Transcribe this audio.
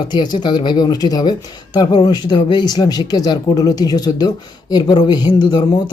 প্রার্থী আছে তাদের ভাইবা অনুষ্ঠিত হবে। তারপর অনুষ্ঠিত হবে ইসলাম শিক্ষা, যার কোড হলো 314। এরপর হবে হিন্দু ধর্ম।